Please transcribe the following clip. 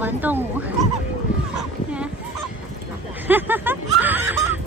玩动物。